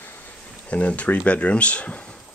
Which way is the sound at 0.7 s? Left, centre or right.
Left.